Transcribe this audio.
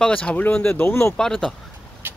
아빠가 잡으려고 했는데 너무너무 빠르다.